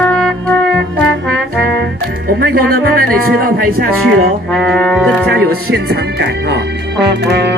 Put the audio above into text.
我麦克呢，慢慢的切到台下去喽，更加有现场感哈。